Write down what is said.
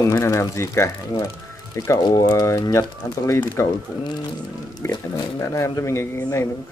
Hay là làm gì cả, nhưng mà cái cậu Nhật Antoli thì cậu cũng biết là đã làm cho mình cái này nó.